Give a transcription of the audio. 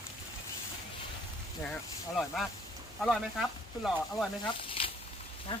เนี่ยฮะอร่อยมาก อร่อยไหมครับสุดหล่ออร่อยไหมครับ นะ